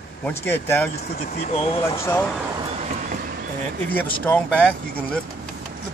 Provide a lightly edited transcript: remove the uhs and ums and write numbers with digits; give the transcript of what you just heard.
Once you get it down, just put your feet over like so. And if you have a strong back, you can lift the